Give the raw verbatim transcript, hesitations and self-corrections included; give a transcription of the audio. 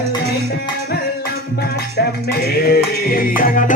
வெள்ளம் பாட்டமே.